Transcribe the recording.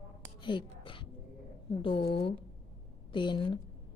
1, 2, 3।